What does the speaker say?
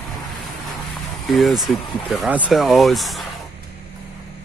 Hier sieht die Terrasse aus.